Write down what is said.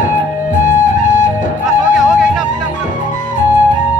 बस हो गया, हो गया, enough, enough, enough.